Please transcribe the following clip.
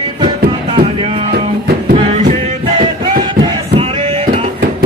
Batalhão, o GT dessa arena.